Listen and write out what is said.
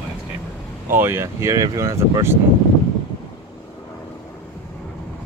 Landscaper. Oh yeah, here everyone has a personal.